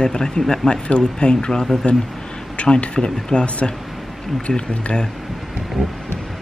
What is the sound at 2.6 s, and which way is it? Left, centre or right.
Speech, left.